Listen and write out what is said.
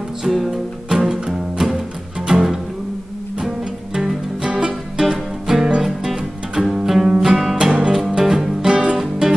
Two.